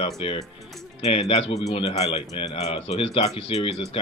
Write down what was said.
Out there, and that's what we want to highlight, man. So his docuseries is